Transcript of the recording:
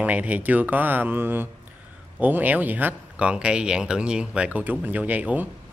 Này thì chưa có uốn éo gì hết, còn cây dạng tự nhiên về cô chú mình vô dây uốn.